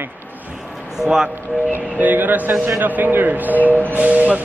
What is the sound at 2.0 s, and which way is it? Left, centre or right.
Speech, right.